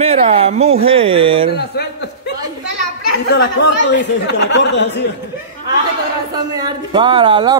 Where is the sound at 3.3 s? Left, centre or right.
Left.